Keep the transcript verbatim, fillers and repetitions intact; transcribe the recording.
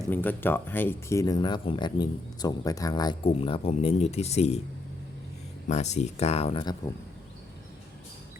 มินก็เจาะให้อีกทีหนึ่งนะครับผมแอดมินส่งไปทางไลน์กลุ่มนะครับผมเน้นอยู่ที่ สี่ มา สี่ เก้า นะครับผม